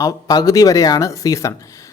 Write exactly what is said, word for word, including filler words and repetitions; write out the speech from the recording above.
പകുതി വരെയാണ് സീസൺ.